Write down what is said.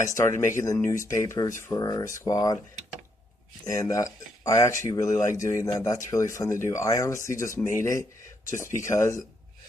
I started making the newspapers for our squad, and that I actually really like doing that. That's really fun to do. I honestly just made it just because.